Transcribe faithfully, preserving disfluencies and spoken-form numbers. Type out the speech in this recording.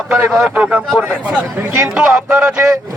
আপনারা এভাবে প্রোগ্রাম করবেন, কিন্তু আপনারা যে।